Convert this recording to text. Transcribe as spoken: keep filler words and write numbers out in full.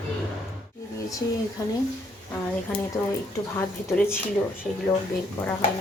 দিয়েছি এখানে। আর এখানে তো একটু ভাত ভেতরে ছিল, সেগুলো বের করা হয়নি।